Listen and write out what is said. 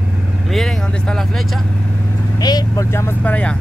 Miren dónde está la flecha. Y volteamos para allá.